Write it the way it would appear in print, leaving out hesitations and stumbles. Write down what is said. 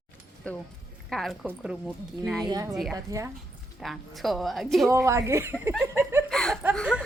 તો કાર ખોખરું મૂકીને આવી ગયા. થયા. 6 વાગે. 6 વાગે.